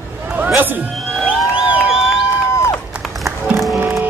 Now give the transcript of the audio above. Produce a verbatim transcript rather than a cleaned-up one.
Merci.